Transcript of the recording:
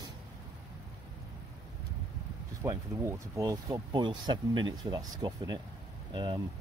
Just waiting for the water to boil. It's got to boil 7 minutes without scoffing it.